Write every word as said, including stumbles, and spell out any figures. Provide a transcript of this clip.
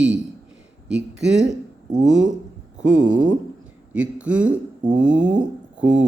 இக்கு உ கு, இக்கு உ கு.